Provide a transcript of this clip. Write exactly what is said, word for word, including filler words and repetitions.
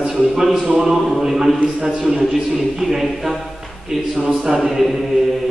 Quali sono le manifestazioni a gestione diretta che sono state eh,